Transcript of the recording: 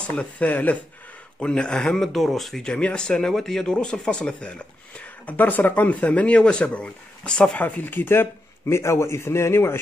الثالث. قلنا أهم الدروس في جميع السنوات هي دروس الفصل الثالث. الدرس رقم 78، الصفحة في الكتاب 122.